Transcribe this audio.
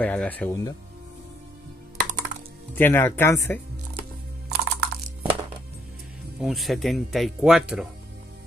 Pegarle al segundo. Tiene alcance. Un 74.